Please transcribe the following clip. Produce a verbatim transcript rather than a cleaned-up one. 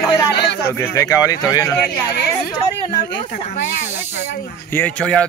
Lo que esté cabalito viene. Y el chori ya.